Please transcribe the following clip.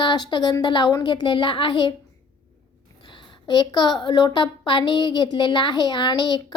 अष्टगंध लावून घेतलेला आहे. एक लोटा पाणी घेतलेला आहे आणि एक.